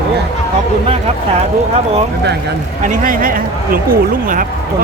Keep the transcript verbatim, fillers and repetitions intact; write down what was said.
ขอบคุณมากครับ สาธุครับผม ไม่แบ่งกัน อันนี้ให้ให้หลวงปู่ลุ่งเหรอครับ